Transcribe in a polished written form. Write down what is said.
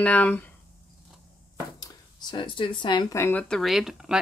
So let's do the same thing with the red.